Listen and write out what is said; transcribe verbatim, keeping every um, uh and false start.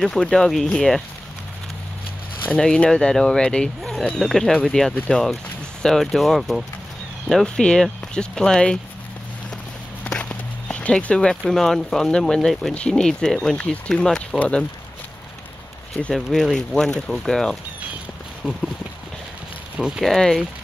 Beautiful doggy here. I know you know that already, but look at her with the other dogs. It's so adorable. No fear, just play. She takes a reprimand from them when they when she needs it, when she's too much for them. She's a really wonderful girl. Okay.